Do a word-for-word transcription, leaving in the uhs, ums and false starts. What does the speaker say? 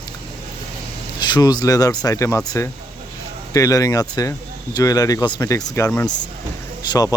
Shoes, leathers item আছে, tailoring আছে, jewellery, cosmetics, garments shop.